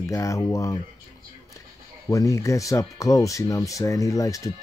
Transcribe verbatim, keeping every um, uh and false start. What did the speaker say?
Guy who, um, when he gets up close, you know what I'm saying, he likes to